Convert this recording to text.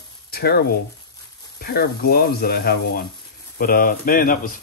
Terrible pair of gloves that I have on. But man, that was